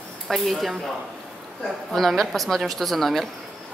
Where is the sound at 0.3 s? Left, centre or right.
Centre.